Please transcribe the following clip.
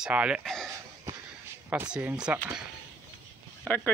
Sale. Pazienza. Ecco.